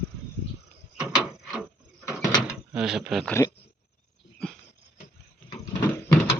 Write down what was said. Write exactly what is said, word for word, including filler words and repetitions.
Sebelah.